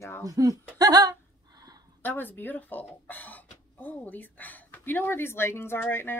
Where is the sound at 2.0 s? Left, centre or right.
Left.